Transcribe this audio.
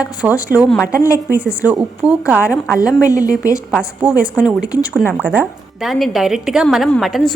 ఫస్ట్లో mutton leg పీసెస్లో ఉప్పు, కారం, అల్లం వెల్లుల్లి పేస్ట్, పసుపు వేసుకొని ఉడికించుకున్నాం కదా, దాన్ని డైరెక్ట్గా మనం మటన్.